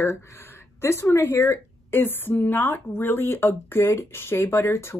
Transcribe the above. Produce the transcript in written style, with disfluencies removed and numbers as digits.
This one right here is not really a good shea butter to